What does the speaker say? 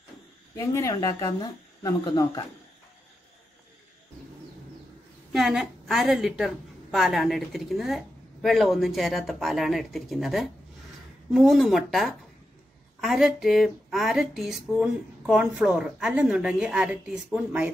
എങ്ങനെ ഉണ്ടാക്കാമെന്ന് നമുക്ക് നോക്കാം. ഞാൻ 1/2 ലിറ്റർ പാലാണ് എടുത്തിരിക്കുന്നത്. വെള്ളമൊന്നും ചേരാത്ത പാലാണ് എടുത്തിരിക്കുന്നത്. 3 മുട്ട, അര ടീസ്പൂൺ കോൺഫ്ലോർ, അല്ലെന്നുണ്ടെങ്കിൽ 1/2 ടീസ്പൂൺ മൈദ.